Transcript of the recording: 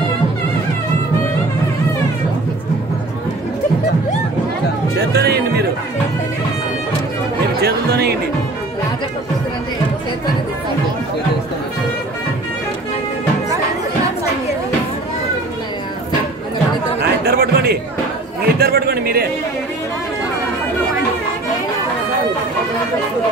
చేత్తోనే వేయండి, మీరు చేతులతోనే వేయండి. ఇద్దరు పట్టుకోండి, మీ ఇద్దరు పట్టుకోండి మీరే.